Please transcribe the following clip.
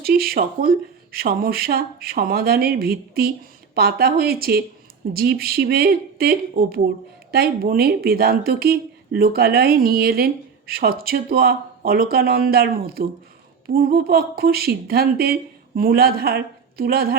সকল সমস্যা সমাধানের ভিত্তি পাতা হয়েছে জীব শিবের ওপর। তাই বনের বেদান্তকে লোকালয়ে নিয়ে এলেন স্বচ্ছতোয়া অলকানন্দার মতো। পূর্বপক্ষ সিদ্ধান্তের মূলাধার তুলাধার।